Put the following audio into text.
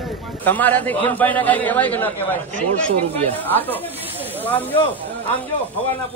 તમારાથી ખીમભાઈ ને કઈ કહેવાય કે ના કહેવાય? 1600 રૂપિયા. આ તો આમ જો, આમ જો, હવાના.